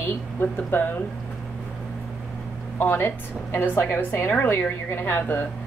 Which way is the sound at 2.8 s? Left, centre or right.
Left.